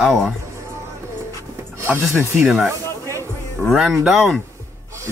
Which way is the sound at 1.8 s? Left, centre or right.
Right.